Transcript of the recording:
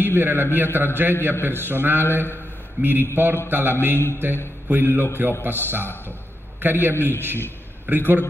Vivere la mia tragedia personale mi riporta alla mente quello che ho passato. Cari amici, ricordate.